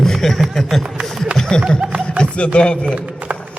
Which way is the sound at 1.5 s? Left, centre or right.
Left.